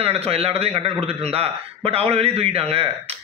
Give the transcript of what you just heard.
நினச்சோம், எல்லா இடத்துலையும் கண்டென்ட் கொடுத்துட்டு இருந்தா. பட் அவளை வெளியே தூக்கிட்டாங்க.